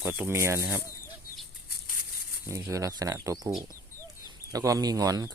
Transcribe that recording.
กว่าตัวเมียนะครับ นี่คือลักษณะตัวผู้ แล้วก็มีหงอน